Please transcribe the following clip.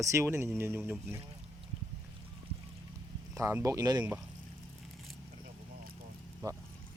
າຊິວນີ້ ຍຸບໆໆ ນີ້ ຖາມບົກອີກໜ້ອຍໜຶ່ງບໍ່? ບໍ່.